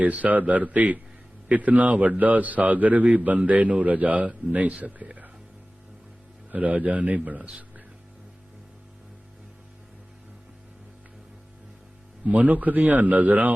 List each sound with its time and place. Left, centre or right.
0.0 s a man's voice: right
6.5 s a man's voice: right
12.2 s a man's voice: right